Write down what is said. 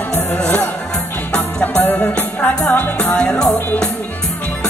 ไอ้บังจะเปิดร้านค้าไม่ขายโรตี